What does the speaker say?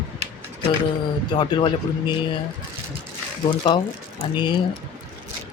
तर त्या हॉटेलवाल्याकडून मी दोन पाव आणि.